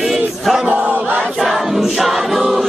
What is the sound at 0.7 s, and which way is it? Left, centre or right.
Battle cry, right.